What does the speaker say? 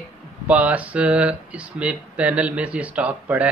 पास इसमें पैनल में ये स्टॉक पड़ा।